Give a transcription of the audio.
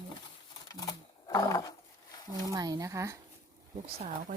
ก็ มือใหม่นะคะ ลูกสาวก็